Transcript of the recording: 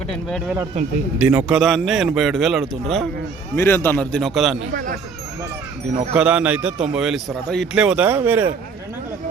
87,000 అడుగుతుంది. దీని ఒక్కదాన్నే 87,000 అడుగుతుండ్రా. మీరు ఎంత అన్నారు దీని ఒక్కదాన్ని? దీని ఒక్కదాన్ని అయితే 90,000 ఇస్తారట. ఇట్లే పోతా వేరే?